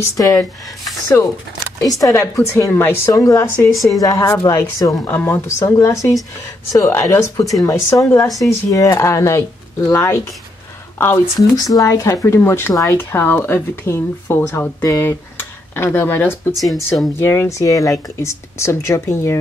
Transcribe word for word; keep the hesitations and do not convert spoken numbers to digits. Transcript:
Instead, so instead I put in my sunglasses, since I have like some amount of sunglasses. So I just put in my sunglasses here, and I like how it looks like. I pretty much like how everything falls out there. And um, I just put in some earrings here, like it's some dropping earrings.